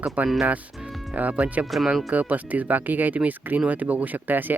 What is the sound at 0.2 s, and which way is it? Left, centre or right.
Speech, right.